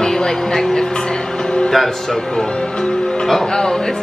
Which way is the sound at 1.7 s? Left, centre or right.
Centre.